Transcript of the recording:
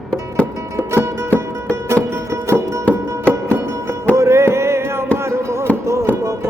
ওরে আমার মতো।